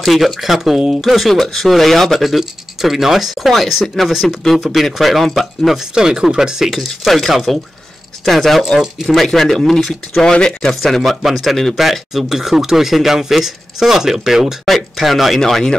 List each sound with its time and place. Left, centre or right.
0.0 s speech: centre
4.1 s speech: centre
5.9 s speech: centre
10.2 s speech: centre